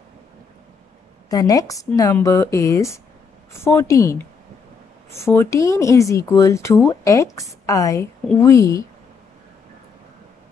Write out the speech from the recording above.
The next number is 14. 14 is equal to XIV.